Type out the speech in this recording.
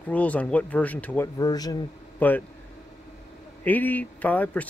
Rules on what version to what version, but 85%